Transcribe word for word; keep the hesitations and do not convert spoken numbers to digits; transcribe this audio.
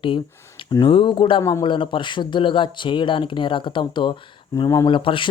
నువ్వు కూడా మమ్మల్ని పరిశుద్ధులుగా చేయడానికి నీ రక్తంతో మమ్మల్ని పరిశుద్ధ.